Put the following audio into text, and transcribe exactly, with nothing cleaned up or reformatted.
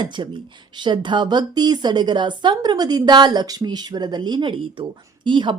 ಪಂಚಮಿ ಶ್ರದ್ಧಾ ಭಕ್ತಿ ಸಡಗರ ಸಂಭ್ರಮದಿಂದ ಲಕ್ಷ್ಮೇಶ್ವರದಲ್ಲಿ ನಡೆಯಿತು. ಈ ಹಬ್ಬ.